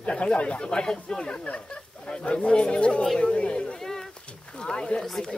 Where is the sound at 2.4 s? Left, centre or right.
Left.